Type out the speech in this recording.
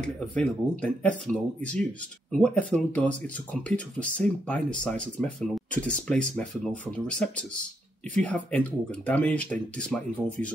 Available, then ethanol is used. And what ethanol does is to compete with the same binding sites as methanol to displace methanol from the receptors. If you have end organ damage, then this might involve use